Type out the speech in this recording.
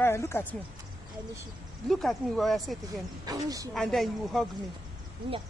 Look at me. I miss you. Look at me while I say it again. I miss you. And then you hug me. No.